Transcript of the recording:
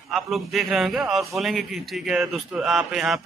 आप लोग देख रहे होंगे और बोलेंगे कि ठीक है दोस्तों आप यहाँ।